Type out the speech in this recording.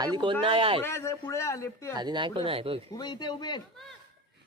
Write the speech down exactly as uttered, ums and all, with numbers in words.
खाली कोण नाही आहे. पुढे या, पुढे या, लेफ्ट. खाली नाही कोण आहे बघ. उभे इथे उभे.